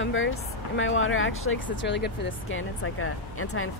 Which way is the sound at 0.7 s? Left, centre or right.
Left.